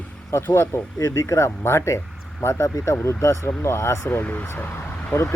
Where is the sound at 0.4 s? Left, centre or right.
Left.